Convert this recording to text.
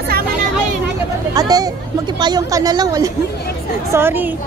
Ate, magkipayong ka na lang. Wala. Sorry.